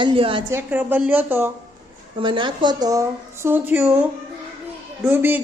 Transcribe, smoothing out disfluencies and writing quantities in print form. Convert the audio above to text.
લ્યો, આ check rubber લ્યો તો એમાં નાખો તો શું થયું? ડૂબી.